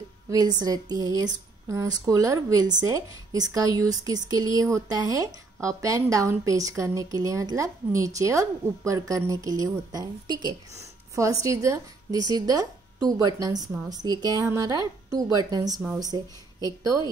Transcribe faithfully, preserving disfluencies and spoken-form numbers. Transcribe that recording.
Wheels रहती है। ये स्क्रॉलर व्हील्स है। इसका यूज़ किसके लिए होता है? Up and down page करने के लिए, मतलब नीचे और ऊपर करने के लिए होता है, ठीक है। First is the this is the two buttons mouse. ये क्या है हमारा? Two buttons mouse है। एक तो।